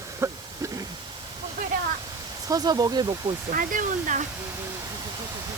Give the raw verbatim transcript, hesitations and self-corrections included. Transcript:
뭐야? 서서 먹이를 먹고 있어. 아들 본다.